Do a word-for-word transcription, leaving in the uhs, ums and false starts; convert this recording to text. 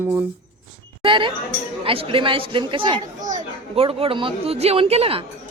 अरे ice cream ice cream कसं आहे? गोड गोड. मग तू जेवण केलं का?